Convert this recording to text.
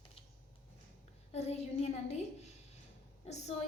Reunion అండి. So.